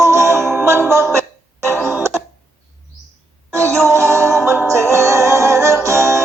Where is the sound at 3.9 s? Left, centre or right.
Right.